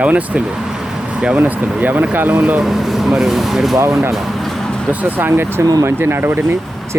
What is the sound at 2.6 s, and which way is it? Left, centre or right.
Speech, centre.